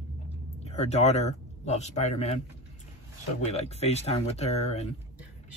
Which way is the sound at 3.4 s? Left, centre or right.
Left.